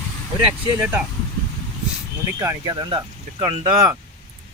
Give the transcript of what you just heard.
ഒരു രക്ഷയില്ല കേട്ടാ. ഇങ്ങോട്ട് കാണിക്കാതെ കണ്ടാ, ഇത് കണ്ടാ.